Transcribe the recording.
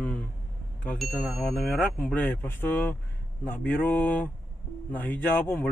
Kalau kita nak warna merah pun boleh. Lepas tu nak biru, nak hijau pun boleh.